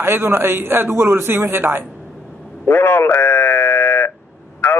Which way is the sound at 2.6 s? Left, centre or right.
Left.